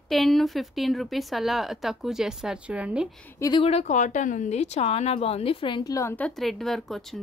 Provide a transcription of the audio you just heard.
10-15 rupees అలా తక్కువ చేస్తారు చూడండి. ఇది కూడా కాటన్ ఉంది, చాలా బాగుంది. ఫ్రంట్లో అంతా థ్రెడ్ వర్క్ వచ్చింది.